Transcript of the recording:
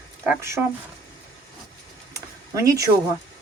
Так що, ну нічого.